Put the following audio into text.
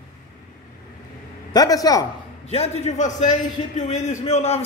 Tá, pessoal? Diante de vocês, Jeep Willys.